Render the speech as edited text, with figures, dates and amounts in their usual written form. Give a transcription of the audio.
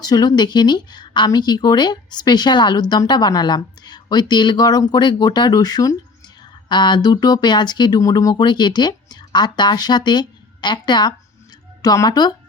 চলুন দেখে নিই আমি কি করে স্পেশাল আলুর দমটা বানালাম। ওই তেল গরম করে গোটা রসুন, দুটো পেঁয়াজকে ডুমো ডুমো করে কেটে, আর তার সাথে একটা টমেটো।